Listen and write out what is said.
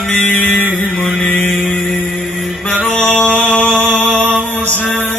میمونی برام.